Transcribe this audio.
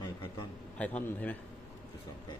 ไม่ Python Python ใช่ไหม 728